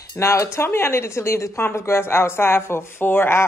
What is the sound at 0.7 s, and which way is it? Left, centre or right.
A woman's voice, left.